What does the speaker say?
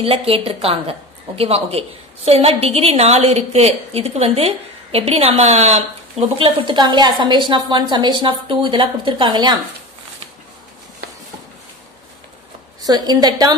கேட்டிருக்காங்க. ஓகேவா? Okay. So இந்த மாதிரி டிகிரி 4 இருக்கு. இதுக்கு வந்து எப்படி நம்ம உங்க புக்ல கொடுத்துருக்காங்க இல்லையா, summation of 1, summation of 2 இதெல்லாம் கொடுத்துருக்காங்க இல்லையா? ஸோ இந்த டேர்ம்.